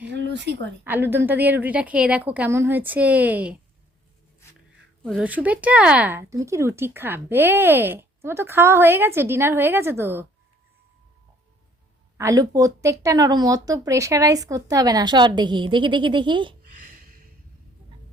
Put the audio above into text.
লুচি করে। আলুর দমটা দিয়ে রুটিটা খেয়ে দেখো কেমন হয়েছে। ও রসু বেটা, তুমি কি রুটি খাবে? তোমার তো খাওয়া হয়ে গেছে, ডিনার হয়ে গেছে তো। আলু প্রত্যেকটা নরম, অত প্রেশারাইজ করতে হবে না। সর দেখি দেখি দেখি দেখি।